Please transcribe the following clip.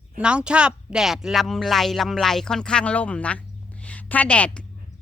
น้องชอบแดดลำไรลำไรค่อนข้างร่มนะ ถ้าแดด